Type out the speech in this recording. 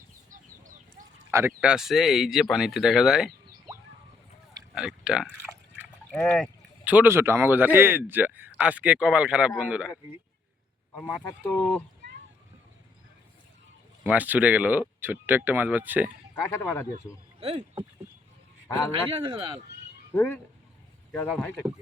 আরেকটা আছে, এই যে পানিতে দেখা যায় আরেকটা। ছোট ছোট আমাকে যাতে। আজকে কপাল খারাপ বন্ধুরা। আর মাথার তো মাছ ছুটে গেল, ছোট্ট একটা মাছ পাচ্ছে। কার সাথে বাধা দিয়েছো? এই।